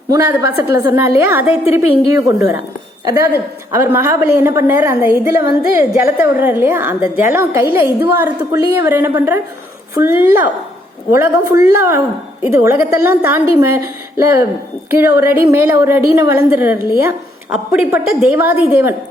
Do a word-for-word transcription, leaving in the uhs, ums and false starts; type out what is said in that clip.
மூணாவது பாசத்துல சொன்னா இல்லையா, அதை திருப்பி இங்கேயும் கொண்டு வரா. அதாவது அவர் மகாபலி என்ன பண்ணார், அந்த இதுல வந்து ஜலத்தை விடுறார் இல்லையா, அந்த ஜலம் கையில இதுவாகிறதுக்குள்ளேயே அவர் என்ன பண்றார், ஃபுல்லா உலகம் ஃபுல்லா இது உலகத்தெல்லாம் தாண்டி மேல கீழே ஒரு அடி மேல ஒரு அடின்னு வளர்ந்துடுறார் இல்லையா. அப்படிப்பட்ட தேவாதி தேவன்.